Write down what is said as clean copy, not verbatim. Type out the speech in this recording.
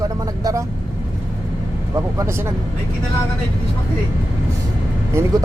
Ka naman nagdara. Bako ka na siya nag... May kinalangan na ito, Paki. Inigot.